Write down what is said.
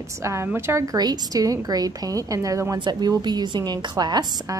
Which are great student grade paint, and they're the ones that we will be using in class.